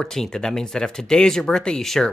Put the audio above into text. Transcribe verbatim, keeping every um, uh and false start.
fourteenth, and that means that if today is your birthday, you share it.